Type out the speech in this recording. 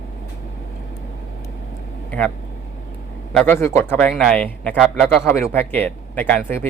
นะครับ เราก็คือกดเข้าไปข้างในนะครับ แล้วก็เข้าไปดูแพ็กเกจในการซื้อ